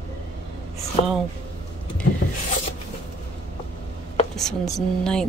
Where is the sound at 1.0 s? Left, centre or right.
Centre.